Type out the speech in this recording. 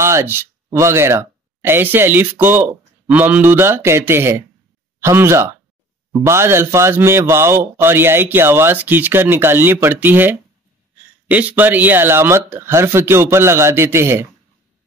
आज वगैरह। ऐसे अलिफ को ममदूदा कहते हैं। हमज़ा। बाज़ अल्फाज में वाव और याई की आवाज़ खींचकर निकालनी पड़ती है, इस पर यह अलामत हर्फ के ऊपर लगा देते हैं।